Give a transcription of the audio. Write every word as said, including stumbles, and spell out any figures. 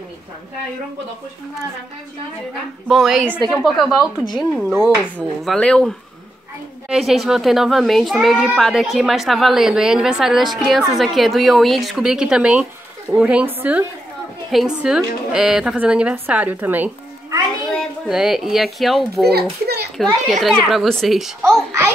Bom, é isso. Daqui a um pouco eu volto de novo. Valeu? É, gente, voltei novamente. Tô meio gripada aqui, mas tá valendo. É aniversário das crianças aqui, é do Yoin. Descobri que também o Rensu, Rensu, é, tá fazendo aniversário também. Né? E aqui é o bolo que eu queria trazer pra vocês.